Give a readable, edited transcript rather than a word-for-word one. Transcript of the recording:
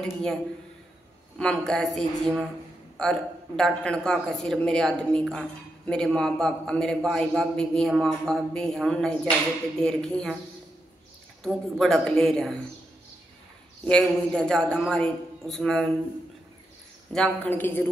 जिंदगी है, हम कैसे जीवां। और डांटण का हक सिर्फ मेरे आदमी का, मेरे माँ बाप का। मेरे भाई भाभी भी हैं, माँ बाप भी हैं, उनने इजाजत दे रखी है, तू क्यों भड़क ले रहा है? यही उम्मीद है, ज़्यादा हमारी उसमें झांकण की जरूरत।